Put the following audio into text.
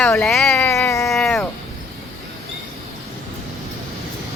แล้ว